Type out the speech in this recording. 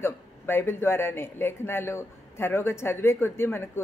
Bible ద్వారానే లేఖనాలు తరోగా చదివే కొద్దీ మనకు.